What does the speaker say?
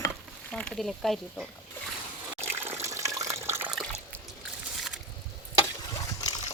നമുക്കിതിലേക്ക് അരി ഇട്ട് കൊടുക്കാം.